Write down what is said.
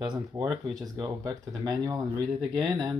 Doesn't work, we just go back to the manual and read it again, and